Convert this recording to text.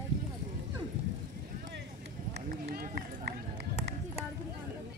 अभी मुझे कुछ पता नहीं है।